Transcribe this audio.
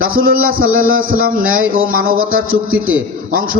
রাসূলুল্লাহ সাল্লাল্লাহু আলাইহি সাল্লাম ন্যায় ও মানবতার চুক্তিতে অংশ।